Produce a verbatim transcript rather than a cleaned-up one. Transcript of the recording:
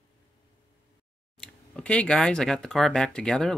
Okay guys, I got the car back together.